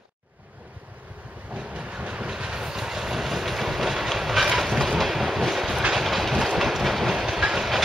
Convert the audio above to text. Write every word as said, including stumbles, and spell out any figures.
(no speech)